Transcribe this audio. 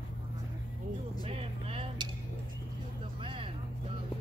You man, man. You the man.